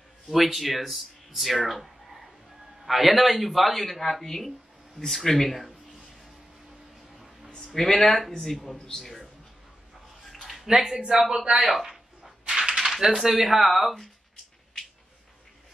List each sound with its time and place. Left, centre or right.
0.3 s speech: centre
7.7 s a man's voice: centre
10.4 s a sound: centre
10.7 s speech: centre
11.0 s a man's voice: right
11.2 s speech: centre
11.9 s a sound: centre
13.0 s speech: centre